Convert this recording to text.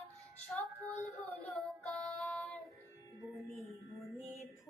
সফল হলো কার? বনে বনে।